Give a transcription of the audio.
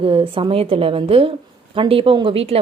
சமயத்தில் வந்து கண்டிப்பாக உங்கள் வீட்டில்.